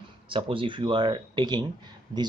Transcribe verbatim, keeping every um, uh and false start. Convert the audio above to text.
Suppose if you are taking this.